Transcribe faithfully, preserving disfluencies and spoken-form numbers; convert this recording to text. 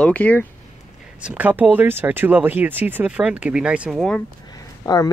Low gear, some cup holders, our two level heated seats in the front, can be nice and warm. Our